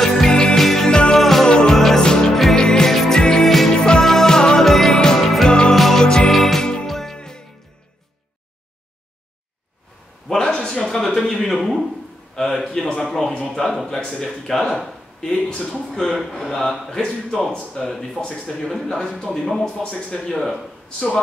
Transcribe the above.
Below us, drifting, falling, floating. Voilà, je suis en train de tenir une roue qui est dans un plan horizontal, donc l'axe est vertical, et il se trouve que la résultante des forces extérieures est nulle, la résultante des moments de force extérieure sera